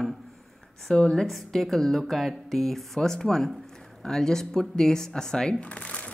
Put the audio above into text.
So let's take a look at the first one. I'll just put this aside.